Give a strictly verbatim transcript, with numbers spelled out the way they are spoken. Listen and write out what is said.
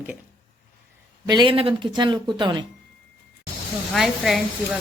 ಬೆಳಗ್ಗೆನೆ ಬಂದು ಕಿಚನಲ್ಲಿ ಕೂತವನೆ. So hi friends, ಇವಾಗ.